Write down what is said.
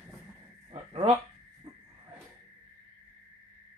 Open her up.